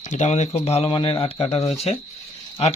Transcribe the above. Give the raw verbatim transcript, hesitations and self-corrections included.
এটা আমাদের খুব ভালো মানের আট কাটা রয়েছে। আট।